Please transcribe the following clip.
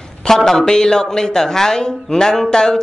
ផុតអំពីលោកនេះទៅហើយ នឹងទៅ។